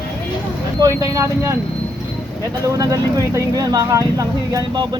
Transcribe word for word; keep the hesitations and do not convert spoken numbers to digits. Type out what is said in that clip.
Ano po, hintayin natin yan. Kahit alauna ng linggo, hintayin ko yan, makakain lang. Kasi galing pa ako.